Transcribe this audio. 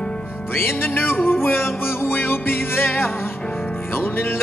For in the new world we will be there. The only